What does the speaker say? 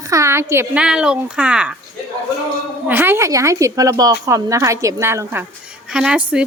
ค่ะเก็บหน้าลงค่ะ อย่าให้ผิดพรบคอมนะคะ เก็บหน้าลงค่ะคณะซื้อ